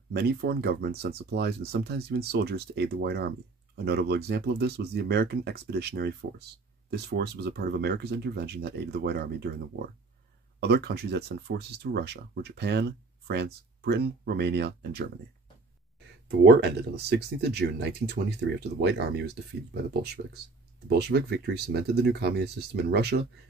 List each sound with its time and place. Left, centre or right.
0.1 s speech: right
16.4 s speech: right